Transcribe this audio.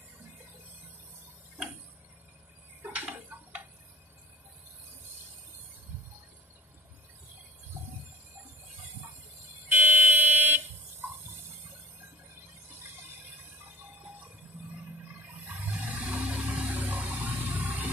(no speech)